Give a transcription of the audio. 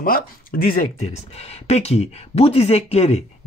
Dizek deriz. Peki bu dizekleri